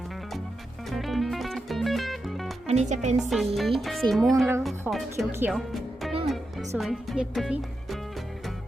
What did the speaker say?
แล้วตรงนี้ก็จะเป็น อันนี้จะเป็นสีม่วงแล้วก็ขอบเขียวๆสวยเย็บไปที่